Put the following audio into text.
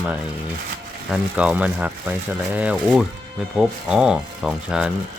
หม่ อันเก่ามันหักไปซะแล้วโอ้ยไม่พบอ๋อสองชั้น